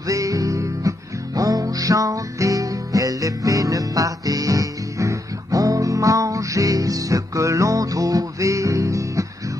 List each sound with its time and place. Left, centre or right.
0.1 s music: right